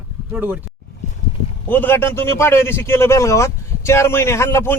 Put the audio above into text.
रोडवरची. उद्घाटन तुम्ही पाडव्या दिवशी केलं बेलगावात, 4 महिने ह्यांना फोन.